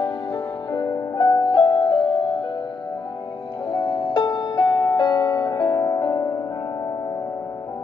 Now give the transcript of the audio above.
(no speech)